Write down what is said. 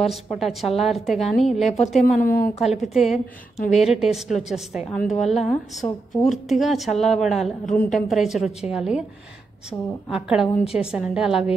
Hours పాటు చల్లారితే కానీ, లేకపోతే మనము కలిపితే వేరే టేస్ట్లు వచ్చేస్తాయి. అందువల్ల సో పూర్తిగా చల్లబడాలి, రూమ్ టెంపరేచర్ వచ్చేయాలి. సో అక్కడ ఉంచేసానండి అలా.